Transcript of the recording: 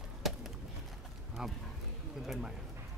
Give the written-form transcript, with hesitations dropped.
ครับ ขึ้นไปใหม่